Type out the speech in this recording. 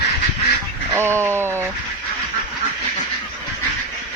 Oh.